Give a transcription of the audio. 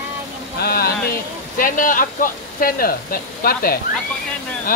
Ha, ni channel Akok Channel. Kelantan. Akok Channel.